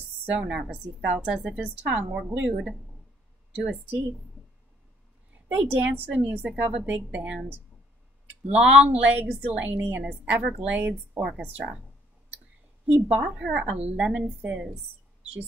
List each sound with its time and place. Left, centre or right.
0.3 s a woman's voice: centre
5.3 s a woman's voice: right
8.5 s a woman's voice: centre
12.9 s a woman's voice: centre